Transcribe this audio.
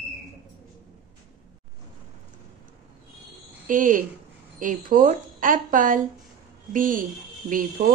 A for apple. B, B for